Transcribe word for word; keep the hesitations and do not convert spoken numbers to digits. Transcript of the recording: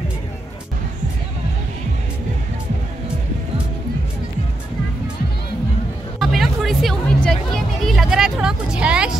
यहाँ पे ना थोड़ी सी उम्मीद जगी है मेरी, लग रहा है थोड़ा कुछ है।